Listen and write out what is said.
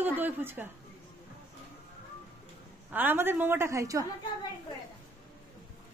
দই ফুচকা। আর আমাদের মোমোটা খাই, চ।